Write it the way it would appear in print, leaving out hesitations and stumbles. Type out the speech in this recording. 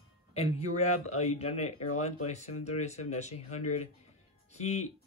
And here we have a United Airlines Boeing 737-800. He